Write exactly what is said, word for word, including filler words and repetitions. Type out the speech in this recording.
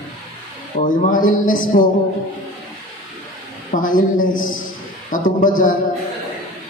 O, yung mga illness po, mga illness, natumba dyan.